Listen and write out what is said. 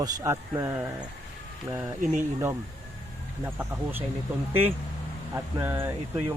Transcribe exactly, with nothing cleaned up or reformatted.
At na, na iniinom. Napakahusay nitong tea at na ito yung